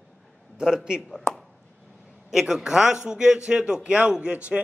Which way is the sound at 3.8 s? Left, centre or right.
Right.